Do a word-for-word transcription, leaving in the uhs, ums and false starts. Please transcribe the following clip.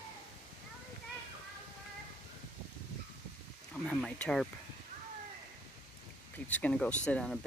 I'm on my tarp. Pete's gonna go sit on a bench.